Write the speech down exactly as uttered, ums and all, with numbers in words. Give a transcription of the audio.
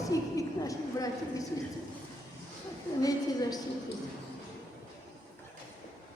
Всіх їх наших братів і сестер. Сохранить і защитить.